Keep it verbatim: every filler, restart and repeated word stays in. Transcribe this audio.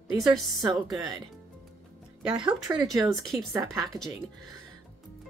These are so good. Yeah, I hope Trader Joe's keeps that packaging.